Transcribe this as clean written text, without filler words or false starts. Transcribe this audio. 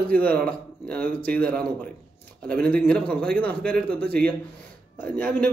ചെയ്തു തരാടാ, ഞാൻ ചെയ്തു തരാമെന്ന് പറയും. അല്ല പിന്നെ ഇത് ഇങ്ങനെ സംസാരിക്കുന്ന ആൾക്കാരുടെ അടുത്ത് എന്താ ചെയ്യുക? ഞാൻ പിന്നെ.